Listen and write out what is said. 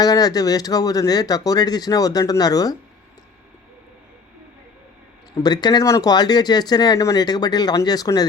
కానీ అయితే వేస్ట్గా పోతుంది. తక్కువ రేటుకి ఇచ్చినా వద్దంటున్నారు. బ్రిక్ అనేది మనం క్వాలిటీగా చేస్తేనే అండి మన ఇటుక బట్టీలు రన్ చేసుకునేది.